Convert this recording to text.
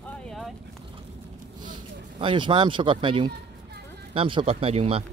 Ajjaj. Anyus, már nem sokat megyünk. Nem sokat megyünk már.